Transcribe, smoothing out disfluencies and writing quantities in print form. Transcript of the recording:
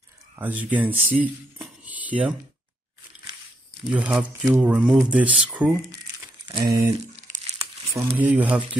As you can see here, you have to remove this screw, and from here you have to